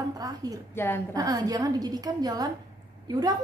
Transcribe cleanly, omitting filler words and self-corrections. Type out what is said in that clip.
Terakhir. Jalan terakhir. Jangan dijadikan jalan, yaudah aku.